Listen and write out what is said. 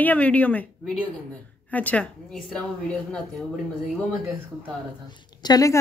या वीडियो में? वीडियो के अंदर। अच्छा। इस तरह वो वीडियोस बनाते हैं, वो बड़ी मजे की। वो मैं इसको बता रहा था। चलेगा।